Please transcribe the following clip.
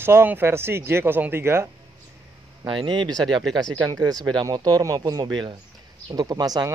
Versi G03. Nah, ini bisa diaplikasikan ke sepeda motor maupun mobil. Untuk pemasangan.